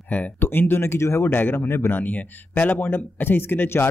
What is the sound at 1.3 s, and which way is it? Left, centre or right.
Speech, left.